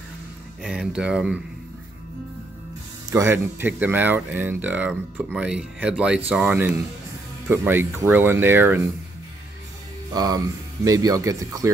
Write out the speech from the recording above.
And go ahead and pick them out and put my headlights on and put my grill in there, and maybe I'll get the clear